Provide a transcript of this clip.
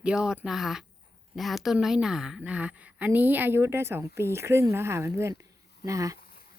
ยอดนะคะ ต้นน้อยหนานะคะ อันนี้อายุได้2 ปีครึ่งแล้วค่ะเพื่อนๆนะคะ